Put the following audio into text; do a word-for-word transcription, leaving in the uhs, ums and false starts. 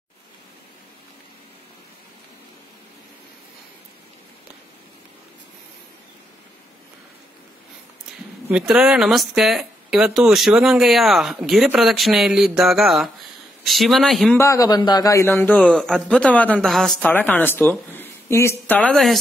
ಮಿತ್ರರೇ ನಮಸ್ತೆ. ಇವತ್ತು ಶಿವಗಂಗೆಯ ಗಿರಿ ಪ್ರದಕ್ಷಿಣೆಯಲ್ಲಿ ಇದ್ದಾಗ ಶಿವನ ಹಿಂಭಾಗ ಬಂದಾಗ ಇಲ್ಲೊಂದು ಅದ್ಭುತವಾದಂತಹ ಸ್ಥಳ ಕಾಣಿಸ್ತು. ಈ ಸ್ಥಳದ ಹೆಸರು.